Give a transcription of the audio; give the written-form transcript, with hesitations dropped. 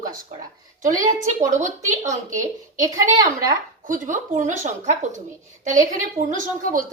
প্রকাশ করা। চলে যাচ্ছি পরবর্তী অঙ্কে। এখানে আমরা খুঁজবো পূর্ণ সংখ্যা প্রথমে। তাহলে এখানে পূর্ণ সংখ্যা বলতে